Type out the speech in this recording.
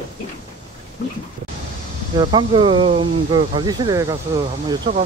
예, 방금 그 관리실에 가서 한번 여쭤봤.